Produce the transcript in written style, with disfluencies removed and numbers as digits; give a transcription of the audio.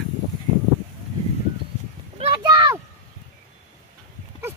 Belajar.